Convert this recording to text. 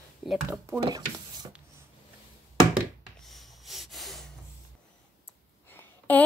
Laptopul.